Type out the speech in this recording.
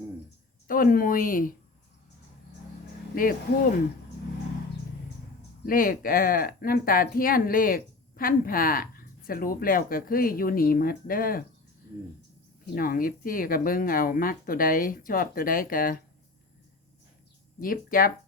ต้นมุย เลขคุ้ม เลขน้ำตาเทียนเลขพันผ้าสรุปแล้วก็คืออยู่นี่หมดเด้อ พี่น้อง FC ก็เบิ่งเอามักตัวใดชอบตัวใดก็หยิบจับ